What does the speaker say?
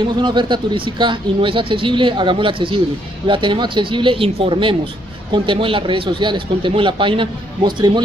Tenemos una oferta turística y no es accesible, hagámosla accesible. La tenemos accesible, informemos, contemos en las redes sociales, contemos en la página, mostremos.